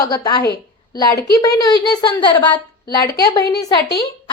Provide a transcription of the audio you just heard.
स्वागत आहे. लाडकी बहीण योजनेसंदर्भात लाडक्या बहिणीसाठी.